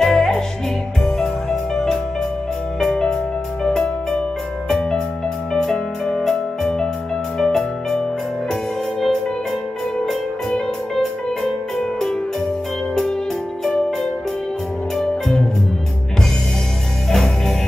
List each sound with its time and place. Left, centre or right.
0.0 s music: centre
4.6 s music: centre
10.5 s music: centre
13.7 s music: centre
17.1 s music: centre